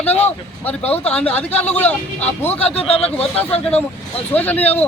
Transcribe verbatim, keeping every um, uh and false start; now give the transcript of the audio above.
మరి ప్రభుత్వ అధికారులు కూడా ఆ భూ కబ్జాదారులకు ఒత్తాసు పలకడం మరి శోచనీయము.